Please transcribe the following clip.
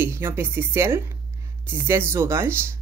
Yon pense sèl, ti zès zoranj.